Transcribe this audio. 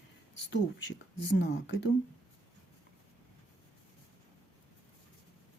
Стовпчик з накидом.